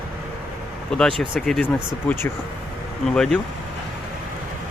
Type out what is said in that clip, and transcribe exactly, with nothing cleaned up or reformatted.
Подача всяких різних сипучих видів.